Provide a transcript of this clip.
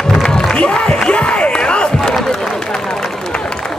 Yeah, yeah!